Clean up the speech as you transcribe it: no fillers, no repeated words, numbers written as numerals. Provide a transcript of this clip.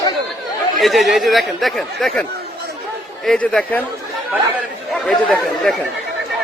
এই যে দেখেন দেখেন দেখেন, এই যে দেখেন, এই যে দেখেন দেখেন।